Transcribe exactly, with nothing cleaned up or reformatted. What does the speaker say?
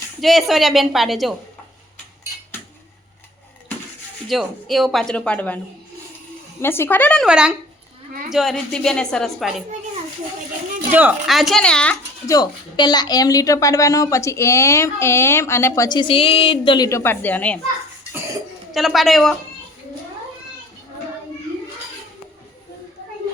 જો ઐશ્વર્યાબેન પાડે, જો જો એવો પાચરો પાડવાનો. મેં શીખવાડેલો ને વળાંક. જો રિદ્ધિબેને સરસ પાડ્યો. જો આ છે ને, આ જો પેલા એમ લીટો પાડવાનો, પછી એમ એમ અને પછી સીધો લીટો પાડી દેવાનો એમ. ચલો પાડો એવો.